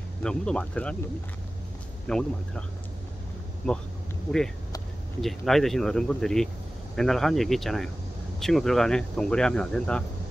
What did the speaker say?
너무도 많더라는 겁니다. 너무도 많더라. 뭐 우리 이제 나이 드신 어른분들이 맨날 하는 얘기 있잖아요. 친구들 간에 돈거래하면 안 된다.